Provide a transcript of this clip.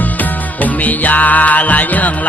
ผมมียาหลายเยื่อง